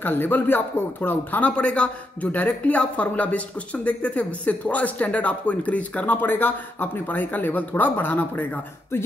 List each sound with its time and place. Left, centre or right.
0.0 s speech: left
1.5 s a man's voice: centre
8.9 s speech: left